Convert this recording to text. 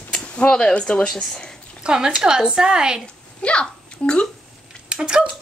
Oh, that was delicious. Come on, let's go outside. Yeah. Let's go.